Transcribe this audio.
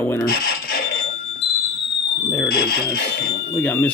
Winner. There it is, guys. We got Mr.